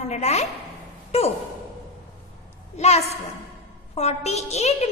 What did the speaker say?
102. Last one. 48.